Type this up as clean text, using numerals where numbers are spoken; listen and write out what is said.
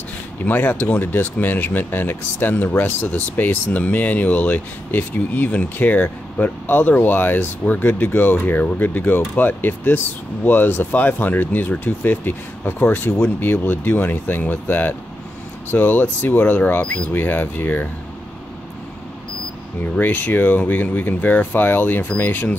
You might have to go into disk management and extend the rest of the space in them manually if you even care, but otherwise we're good to go here. We're good to go. But if this was a 500 and these were 250, of course you wouldn't be able to do anything with that. So let's see what other options we have here. Ratio, we can verify all the information.